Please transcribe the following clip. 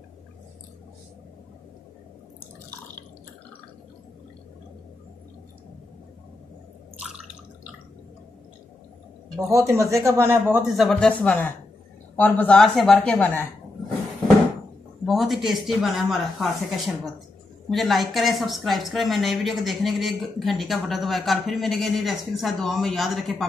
बहुत ही मज़े का बना है, बहुत ही ज़बरदस्त बना है और बाज़ार से बढ़ के बना है, बहुत ही टेस्टी बना है हमारा फालसे का शरबत। मुझे लाइक करें, सब्सक्राइब करें। मैं नई वीडियो को देखने के लिए घंटी का बटन दबाएं। कल फिर मिलेंगे नई रेसिपी के साथ। दुआओं में याद रखें।